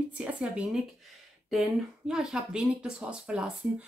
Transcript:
Sehr, sehr wenig, denn ja, ich habe wenig das Haus verlassen.